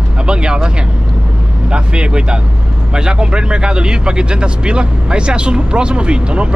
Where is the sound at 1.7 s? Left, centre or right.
Right.